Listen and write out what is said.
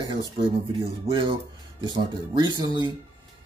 Helps spread my video as well. Just like that recently.